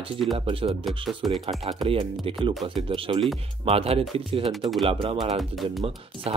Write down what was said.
माजी जिल्हा परिषद अध्यक्ष सुरेखा ठाकरे यांनी देखील उपस्थित दर्शवली. माधान येथील श्री संत गुलाबराव महाराजांचा जन्म 6.